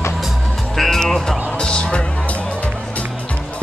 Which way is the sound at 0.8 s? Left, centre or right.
Centre.